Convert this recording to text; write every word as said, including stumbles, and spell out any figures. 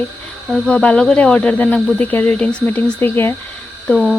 অল্প ভালো করে অর্ডার দেন লাগবো দিকে রিডিংস মিটিংস দিকে। তো।